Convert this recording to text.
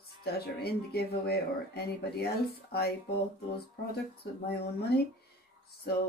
that are in the giveaway or anybody else. I bought those products with my own money, so.